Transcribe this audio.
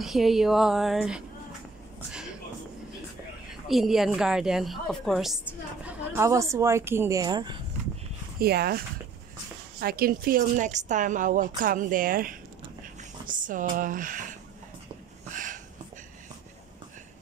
Here you are. Indian garden, of course. I was working there. Yeah. I can film next time I will come there. So.